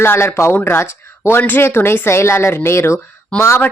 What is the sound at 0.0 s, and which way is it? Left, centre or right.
Speech, left.